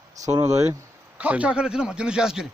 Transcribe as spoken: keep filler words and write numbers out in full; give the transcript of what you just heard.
Sonra dayı. Kalk çakara dedim ama döneceğiz geri.